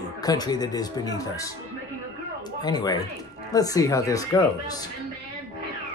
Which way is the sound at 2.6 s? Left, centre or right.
Centre.